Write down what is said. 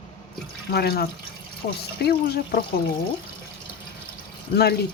Маринад остив уже, прохолов. На.